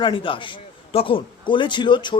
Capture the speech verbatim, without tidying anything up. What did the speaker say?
রানী দাস। তখন কোলে ছিল ছোট।